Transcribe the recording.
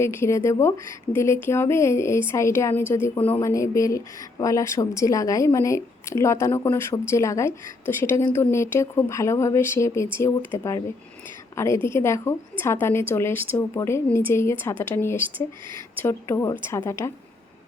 ঘিরে দেব। দিলে কী হবে, এই সাইডে আমি যদি কোনো মানে বেলওয়ালা সবজি লাগাই, মানে লতানো কোনো সবজি লাগাই, তো সেটা কিন্তু নেটে খুব ভালোভাবে সে পেঁচিয়ে উঠতে পারবে। আর এদিকে দেখো ছাতা নিয়ে চলে এসছে উপরে, নিজেই গিয়ে ছাতাটা নিয়ে এসছে, ছোট্ট ওর ছাতাটা।